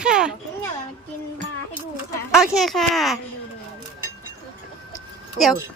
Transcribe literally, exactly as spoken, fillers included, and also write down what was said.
ค่ะ นี่อยากมากินปลาให้ดูค่ะ โอเคค่ะ เดี๋ยว